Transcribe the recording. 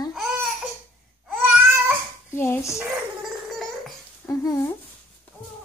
Yes. Mm-hmm.